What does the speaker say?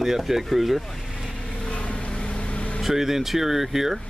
The FJ Cruiser. Show you the interior here.